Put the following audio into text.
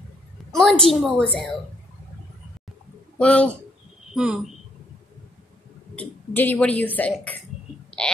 Monty Mozo. Well, Diddy, what do you think?